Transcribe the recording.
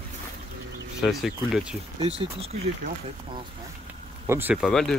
C'est assez cool là-dessus. Et c'est tout ce que j'ai fait en fait pour l'instant. Ouais, c'est pas mal déjà.